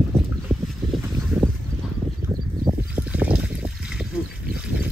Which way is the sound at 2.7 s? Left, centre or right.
Centre.